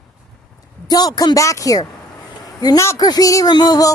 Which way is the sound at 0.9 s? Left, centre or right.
Left.